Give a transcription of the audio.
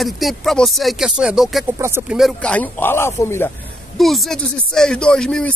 Tempo pra você aí que é sonhador, quer comprar seu primeiro carrinho. Olha lá, família. 206 2000.